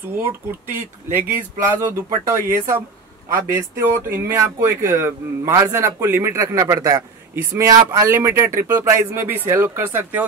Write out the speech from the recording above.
Suit, kurti, leggings, palazzo, dupatta ये सब आप बेचते हो तो इनमें आपको एक मार्जिन, आपको लिमिट रखना पड़ता है। इसमें आप unlimited triple price में भी सेल कर सकते हो।